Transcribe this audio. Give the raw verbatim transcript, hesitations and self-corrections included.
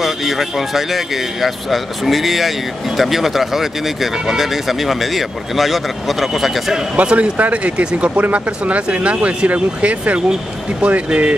De irresponsabilidad que asumiría y, y también los trabajadores tienen que responder en esa misma medida, porque no hay otra, otra cosa que hacer. ¿Va a solicitar eh, que se incorpore más personal al Serenazgo, es decir, algún jefe, algún tipo de, de,